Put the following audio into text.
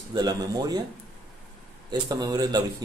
De la memoria. Esta memoria es la original.